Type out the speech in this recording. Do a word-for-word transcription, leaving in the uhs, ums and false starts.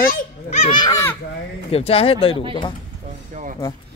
Kiểm, kiểm tra hết đầy đủ cho bác. Vâng.